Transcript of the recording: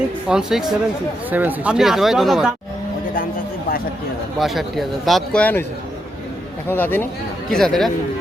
16 76। 76। ঠিক আছে ভাই, ধন্যবাদ। ওটা দাম চাচ্ছি 62,000। 62,000। দাঁত কয়ান হয়েছে? এখন দাঁতিনি? কি জাত এটা?